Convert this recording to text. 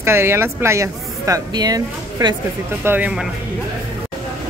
Pescadería Las Playas. Está bien fresquecito, todo bien bueno.